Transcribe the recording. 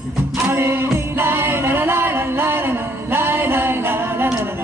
Allez, la la la la la la la la la la la.